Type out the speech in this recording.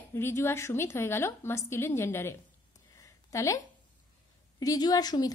রিজু আর সুমিত হয়ে গেল মাস্কুলিন জেন্ডারে। তাহলে রিজু আর সুমিত।